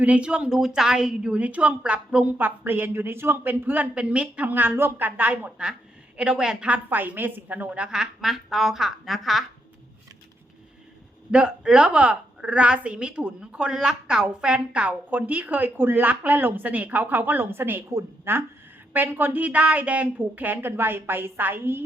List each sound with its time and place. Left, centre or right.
0.0 s a woman's voice: right
2.4 s a woman's voice: right
6.1 s a woman's voice: centre
6.7 s a woman's voice: right
7.9 s speech: centre
11.3 s a woman's voice: centre; by 21.8 s right